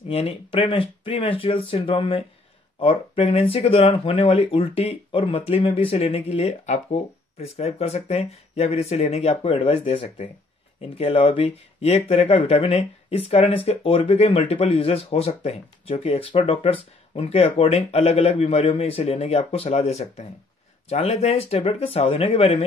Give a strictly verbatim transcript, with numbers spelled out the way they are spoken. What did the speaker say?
यानी pre menstrual syndrome में और प्रेगनेंसी के दौरान होने वाली उल्टी और मतली में भी इसे लेने के लिए आपको प्रिस्क्राइब कर सकते हैं या फिर इसे लेने की आपको एडवाइस दे सकते हैं। इनके अलावा भी ये एक तरह का विटामिन है, इस कारण इसके और भी कई मल्टीपल यूजेस हो सकते हैं जो कि एक्सपर्ट डॉक्टर्स उनके अकॉर्डिंग अलग अलग बीमारियों में इसे लेने की आपको सलाह दे सकते हैं। जान लेते हैं इस टेबलेट के सावधानियों के बारे में।